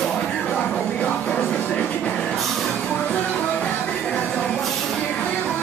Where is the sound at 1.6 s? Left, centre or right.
Left.